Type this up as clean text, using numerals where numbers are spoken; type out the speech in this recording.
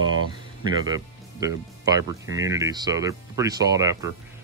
You know, the Viper community. So they're pretty sought after.